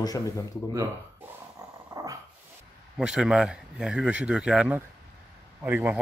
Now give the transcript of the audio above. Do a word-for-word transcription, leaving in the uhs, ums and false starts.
Semmit nem tudom. Ja. Most, hogy már ilyen hűvös idők járnak, alig van.